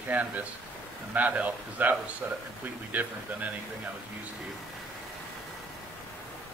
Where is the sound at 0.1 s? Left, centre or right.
Right.